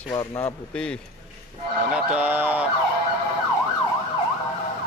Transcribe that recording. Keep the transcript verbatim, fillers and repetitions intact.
Warna putih. Nah, ini ada.